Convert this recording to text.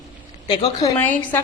แต่ก็เคยไหมสัก